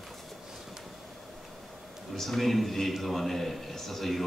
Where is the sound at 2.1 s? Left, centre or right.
Centre.